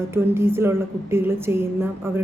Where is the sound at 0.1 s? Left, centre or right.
Centre.